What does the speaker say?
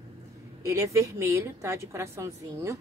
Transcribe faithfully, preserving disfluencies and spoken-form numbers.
Ele é vermelho, tá? De coraçãozinho.